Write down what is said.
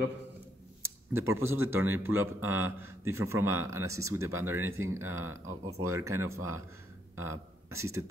The purpose of the Turner pull-up, different from an assist with the band or anything of other kind of assisted.